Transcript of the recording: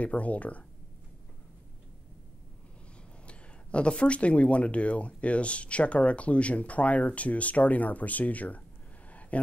Taper holder. Now, the first thing we want to do is check our occlusion prior to starting our procedure. And